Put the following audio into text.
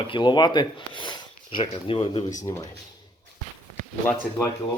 кВт. Жека, дивись, знімай. 22